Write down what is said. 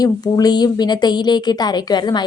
പുളിയും പിന്നെ തേയിലയൊക്കെ ഇട്ട് അരയ്ക്കുമായിരുന്നു.